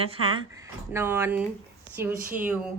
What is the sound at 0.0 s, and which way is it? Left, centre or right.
A woman's voice, centre.